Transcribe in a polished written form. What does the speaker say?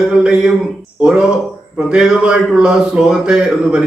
ങ്ങളുടെയും ഓരോ പ്രത്യേകമായിട്ടുള്ള ശ്ലോകത്തെ ഒന്ന്.